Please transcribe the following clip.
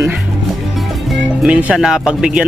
Minsan na pagbigyan.